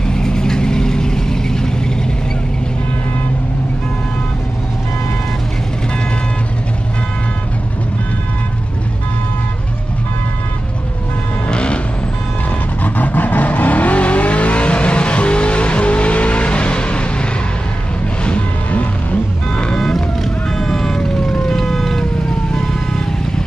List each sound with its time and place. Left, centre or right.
0.1 s vehicle: centre
11.4 s vehicle: left
12.8 s vehicle: left
19.7 s vehicle: centre
21.5 s vehicle: centre